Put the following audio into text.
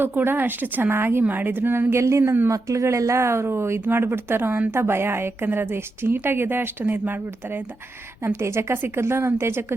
ಕೂಡ ಅಷ್ಟು ಚೆನ್ನಾಗಿ ಮಾಡಿದರು. ನನಗೆಲ್ಲಿ ನನ್ನ ಮಕ್ಳುಗಳೆಲ್ಲ ಅವರು ಇದು ಮಾಡಿಬಿಡ್ತಾರೋ ಅಂತ ಭಯ, ಯಾಕಂದರೆ ಅದು ಎಷ್ಟು ನೀಟಾಗಿದೆ ಅಷ್ಟನ್ನು ಇದು ಮಾಡಿಬಿಡ್ತಾರೆ ಅಂತ. ನಮ್ಮ ತೇಜಕ್ಕ ಸಿಕ್ಕಿದ್ಲು, ನಮ್ಮ ತೇಜಕ್ಕ.